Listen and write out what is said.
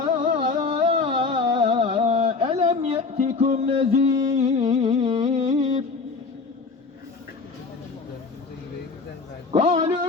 Elem ye'tikum nezir? Kalu.